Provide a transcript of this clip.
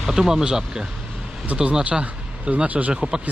A tu mamy żabkę. Co to oznacza? To oznacza, że chłopaki